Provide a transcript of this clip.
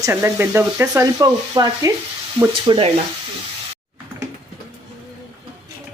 ಚೆಂದಾಗಿ ಬೆಂದೋಗುತ್ತೆ. ಸ್ವಲ್ಪ ಉಪ್ಪು ಹಾಕಿ ಮುಚ್ಚಿಬಿಡೋಣ.